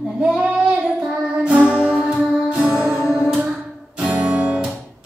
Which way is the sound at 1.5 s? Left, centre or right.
Right.